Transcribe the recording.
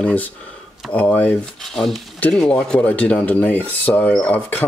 Is I didn't like what I did underneath, so I've come